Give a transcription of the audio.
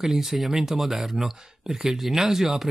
Che l'insegnamento moderno, perché il ginnasio apre.